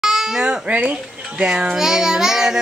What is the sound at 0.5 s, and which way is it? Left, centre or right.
Speech, right.